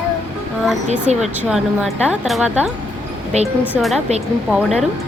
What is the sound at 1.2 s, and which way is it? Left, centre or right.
Speech, centre.